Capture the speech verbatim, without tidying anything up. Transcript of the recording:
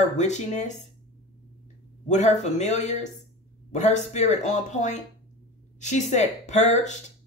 Her witchiness, with her familiars, with her spirit on point, she said perched.